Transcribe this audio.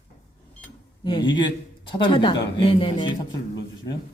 예. 이게 차단이 차단. 된다는 네네네. 다시 삽출 눌러주시면.